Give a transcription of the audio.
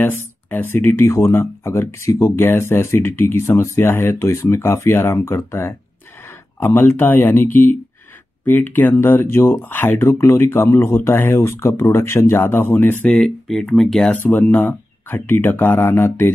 Gas acidity होना, अगर किसी को गैस एसिडिटी की समस्या है तो इसमें काफ़ी आराम करता है। अम्लता यानी कि पेट के अंदर जो हाइड्रोक्लोरिक अम्ल होता है उसका प्रोडक्शन ज़्यादा होने से पेट में गैस बनना, खट्टी डकार आना, तेज।